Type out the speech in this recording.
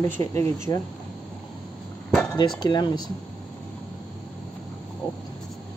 Şekle geçiyor. Des kirlenmesin. Hop.